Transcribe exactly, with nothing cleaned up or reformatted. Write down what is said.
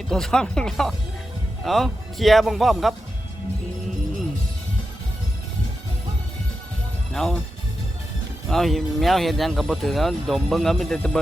ตัวซ้อนแล้ว เอาเคลียร์เบิ่งพร้อมครับ อืม เอา เอาแมวเห็นหยังกับบ่ถือเอาดมเบิ่งเอามีแต่เบิ่ง